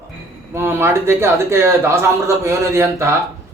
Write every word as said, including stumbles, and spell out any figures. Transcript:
ಮ- ಮಾಡಿದ್ದಕ್ಕೆ ಅದಕ್ಕೆ ದಾಸಾಮೃತ ಪಯೋನಿಧಿ ಅಂತ.